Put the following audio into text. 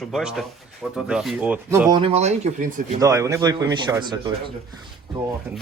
Бачите? От такі. Ну, бо вони маленькі, в принципі. Да, і вони будуть поміщатися тут. То.